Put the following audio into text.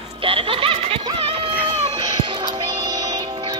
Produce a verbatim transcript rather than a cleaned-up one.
Da da da da da da.